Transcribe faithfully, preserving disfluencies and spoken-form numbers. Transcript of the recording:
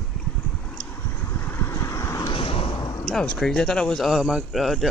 That was crazy. I thought that was uh my uh, the.